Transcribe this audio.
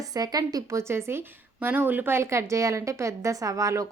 Second tip వచ్చేసి మనం ఉల్లిపాయలు కట్ చేయాలంటే పెద్ద సవాలు.